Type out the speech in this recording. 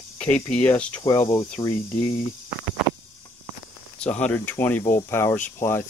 KPS 1203D. It's a 120 volt power supply,